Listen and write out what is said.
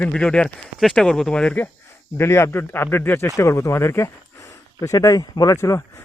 Video দেওয়ার চেষ্টা করবো তোমাদেরকে, ডেলি আপডেট দেওয়ার চেষ্টা করবো তোমাদেরকে। তো সেটাই বলার ছিল।